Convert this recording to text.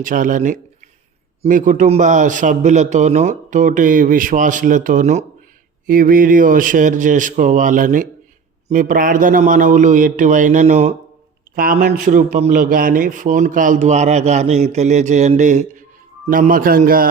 చాలని, మీ కుటుంబ సభ్యులతోనూ తోటి విశ్వాసులతోనూ ఈ వీడియో షేర్ చేసుకోవాలని, మీ ప్రార్థన మనవులు ఎట్టివైనను కామెంట్స్ రూపంలో కానీ ఫోన్ కాల్ ద్వారా కానీ తెలియజేయండి. నమ్మకంగా.